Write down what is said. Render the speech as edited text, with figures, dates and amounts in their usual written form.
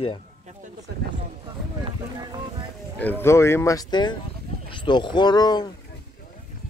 Εδώ είμαστε στο χώρο.